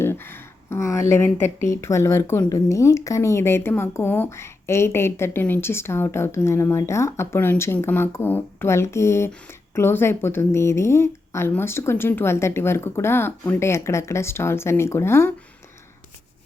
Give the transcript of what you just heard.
11:30, 12 వరకు ఉంటుంది. కానీ ఇదైతే మాకు 8, 8:30 నుంచి స్టార్ట్ అవుతుంది అనమాట. అప్పటి నుంచి ఇంకా మాకు 12కి క్లోజ్ అయిపోతుంది ఇది. ఆల్మోస్ట్ కొంచెం 12:30 వరకు కూడా ఉంటాయి అక్కడక్కడ స్టాల్స్ అన్నీ కూడా.